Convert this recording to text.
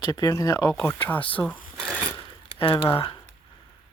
Piękne oko czasu. Ewa.